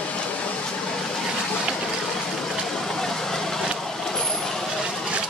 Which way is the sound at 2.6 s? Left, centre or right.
Centre.